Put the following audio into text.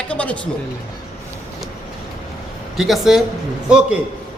একেবারে স্লো। ঠিক আছে, ওকে।